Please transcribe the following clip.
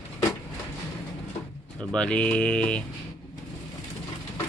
So bali.